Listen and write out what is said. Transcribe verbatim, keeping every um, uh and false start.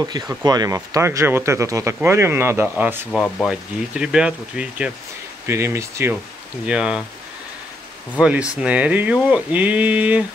Мелких аквариумов. Также вот этот вот аквариум надо освободить, ребят. Вот видите, переместил я валиснерию и.